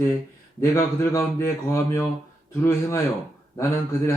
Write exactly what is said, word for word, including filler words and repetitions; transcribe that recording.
내가 그들 가운데 거하며 두루 행하여 나는 그들의.